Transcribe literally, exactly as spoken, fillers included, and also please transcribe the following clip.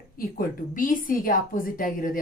Equal to B ಸಿಗೆ opposite ಆಗಿರೋದು.